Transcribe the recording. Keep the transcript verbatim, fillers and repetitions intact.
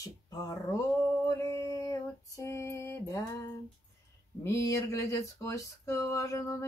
Пароли у тебя. Мир глядит сквозь скважину на.